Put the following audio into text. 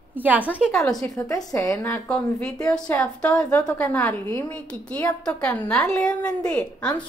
Γεια σας και καλώς ήρθατε σε ένα ακόμη βίντεο σε αυτό εδώ το κανάλι. Είμαι η Κική από το κανάλι MND. Αν